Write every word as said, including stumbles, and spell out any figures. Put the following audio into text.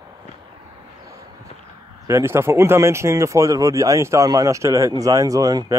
Während ich da von Untermenschen hingefoltert wurde, die eigentlich da an meiner Stelle hätten sein sollen.